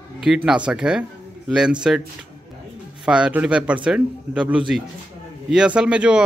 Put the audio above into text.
कीटनाशक है, Lancet 25% WG। ये असल में जो